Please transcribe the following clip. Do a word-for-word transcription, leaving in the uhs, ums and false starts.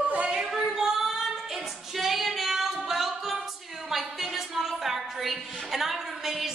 Hey everyone, it's J N L. Welcome to my Fitness Model Factory, and I have an amazing